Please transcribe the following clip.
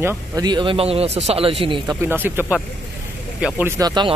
Ya, tadi memang sesak lah di sini, tapi nasib cepat pihak polis datang.